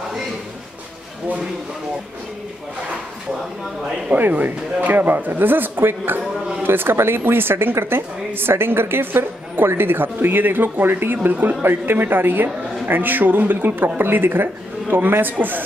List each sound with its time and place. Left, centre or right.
4.4 s a woman's voice: right